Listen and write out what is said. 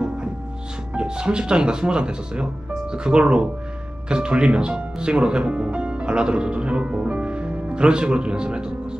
한 30장인가 20장 됐었어요. 그래서 그걸로 계속 돌리면서 스윙으로도 해보고 발라드로도 좀 해보고 그런 식으로 좀 연습을 했던 것 같습니다.